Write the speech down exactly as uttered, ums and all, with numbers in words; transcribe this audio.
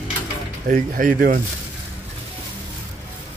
How you, how you doing?